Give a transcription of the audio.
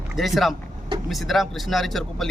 जय Shriram. मी Siddharam कृष्णारी चरकुपल्ली.